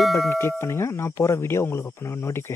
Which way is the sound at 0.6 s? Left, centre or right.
Left.